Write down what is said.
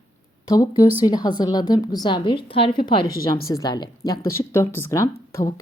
Tavuk göğsüyle hazırladığım güzel bir tarifi paylaşacağım sizlerle. Yaklaşık 400 gram tavuk